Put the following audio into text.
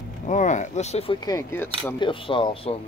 All right, let's see if we can't get some piff sauce on.